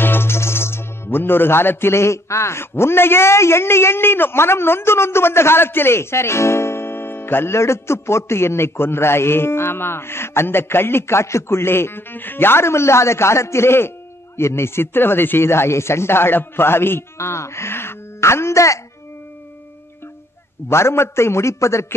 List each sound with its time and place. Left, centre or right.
0.0 s speech: left
20.6 s speech: left